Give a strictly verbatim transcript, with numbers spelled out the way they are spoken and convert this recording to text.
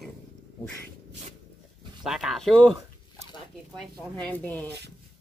Oxi. Sai, cachorro. Isso aqui foi só rebento.